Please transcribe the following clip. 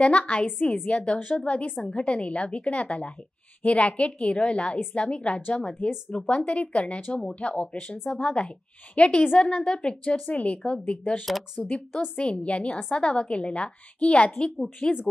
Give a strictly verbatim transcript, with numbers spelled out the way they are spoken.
त्यांना आयसीस या दहशतवादी संघटनेला विकण्यात आलं आहे. हे रॅकेट केरळला इस्लामिक राज्यामध्ये रूपांतरित करण्याच्या मोठ्या ऑपरेशनचा भाग आहे. या टीझरनंतर पिक्चरचे लेखक दिग्दर्शक सुदीप्तो सेन यांनी असा दावा केलेला की यातली कुठलीच.